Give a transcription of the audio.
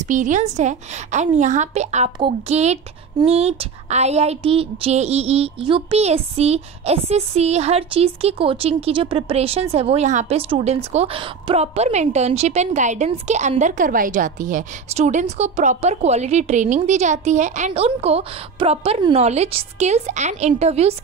Experienced है and यहाँ पे आपको gate, NEET, IIT, JEE, UPSC, SSC हर चीज़ की कोचिंग की जो प्रिपरेशंस है वो यहाँ पे स्टूडेंट्स को proper mentorship and guidance के अंदर करवाई जाती है। स्टूडेंट्स को proper quality training दी जाती है एंड उनको proper knowledge, skills and interviews।